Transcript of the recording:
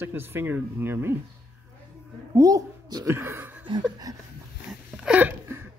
Sticking his finger near me. Woo!